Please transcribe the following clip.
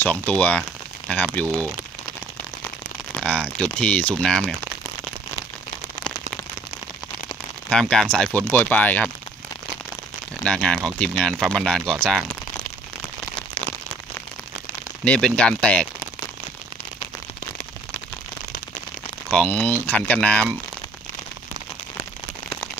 2 ตัวนะครับอยู่ จุดที่สูบน้ำเนี่ย ท่ามกลางสายฝนโปรยปลายครับ หน้างานของทีมงานฟ้าบันดาลก่อสร้าง นี่เป็นการแตก ของคันกั้นน้ำ